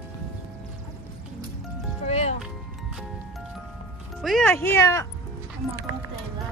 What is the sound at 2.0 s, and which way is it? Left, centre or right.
Music, left.